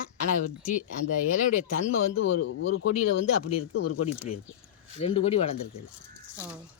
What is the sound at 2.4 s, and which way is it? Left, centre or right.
Speech, left.